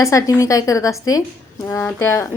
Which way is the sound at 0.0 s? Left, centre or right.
Left.